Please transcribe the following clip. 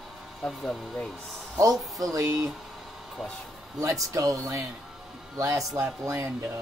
Of the race. Hopefully. Question. Let's go, Last Lap Lando.